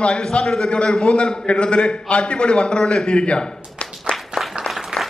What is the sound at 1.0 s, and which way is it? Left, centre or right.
A man's voice, left.